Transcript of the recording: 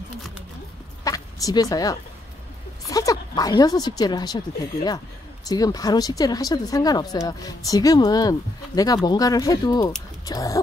딱 집에서요, 살짝 말려서 식재를 하셔도 되고요. 지금 바로 식재를 하셔도 상관없어요. 지금은 내가 뭔가를 해도